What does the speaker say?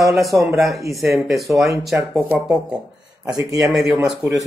La sombra y se empezó a hinchar poco a poco, así que ya me dio más curiosidad.